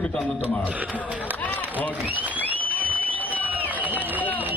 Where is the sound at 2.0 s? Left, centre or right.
Right.